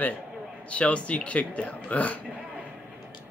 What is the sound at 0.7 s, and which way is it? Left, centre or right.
Speech, left.